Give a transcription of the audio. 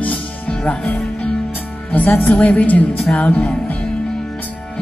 Rough. 'Cause that's the way we do Proud Mary.